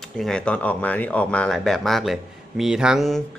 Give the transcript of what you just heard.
ยังไงตอนออกมานี่ออกมาหลายแบบมากเลย มีทั้ง